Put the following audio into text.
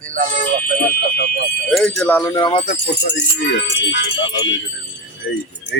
এই যে লালনের আমাদের পোশাক ইয়ে আছে, এই যে লালনের এই।